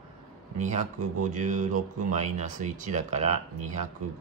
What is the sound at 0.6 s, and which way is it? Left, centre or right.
Speech, centre.